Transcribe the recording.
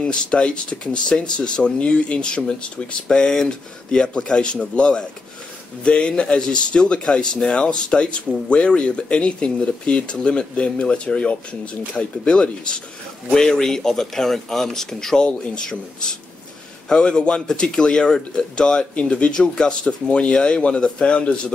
States to consensus on new instruments to expand the application of LOAC. Then, as is still the case now, states were wary of anything that appeared to limit their military options and capabilities, wary of apparent arms control instruments. However, one particularly erudite individual, Gustave Moynier, one of the founders of the